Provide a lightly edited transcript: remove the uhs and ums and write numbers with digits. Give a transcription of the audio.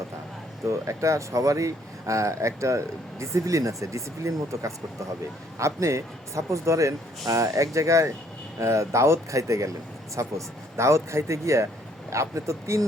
কথা। তো একটা সবারই একটা ডিসিপ্লিন আছে, ডিসিপ্লিন মতো কাজ করতে হবে। আপনি সাপোজ ধরেন এক জায়গায় দাওয়াত খাইতে গেলেন, সাপোজ দাওয়াত খাইতে গিয়া আপনি তো 3।